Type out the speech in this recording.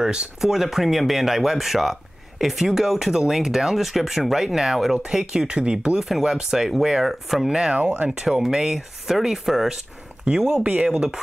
For the Premium Bandai web shop. If you go to the link down in the description right now, it'll take you to the Blufin website where from now until May 31st, you will be able to